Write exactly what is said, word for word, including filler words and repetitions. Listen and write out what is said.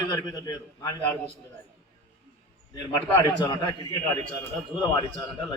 సరిపోతే లేదు నా మీద ఆడిపోసుకునేదానికి. నేను మట్కా ఆడించాలంట, క్రికెట్ ఆడించాలంట, జూదం ఆడించాలంట.